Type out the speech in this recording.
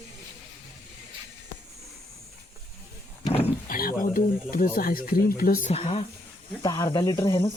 Vada pav दोन plus ice cream plus हा तर अर्धा लिटर आहे ना.